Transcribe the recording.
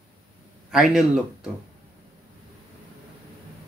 আইনের লোক তো।